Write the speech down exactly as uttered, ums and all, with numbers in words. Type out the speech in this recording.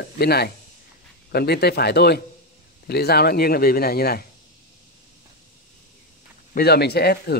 Bên này. Còn bên tay phải tôi thì lưỡi dao nó nghiêng lại về bên này như này. Bây giờ mình sẽ thử.